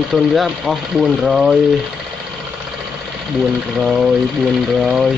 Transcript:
ទុនវាអស់400 400 400។